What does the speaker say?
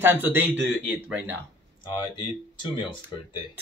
Times a day do you eat right now? I eat two meals per day.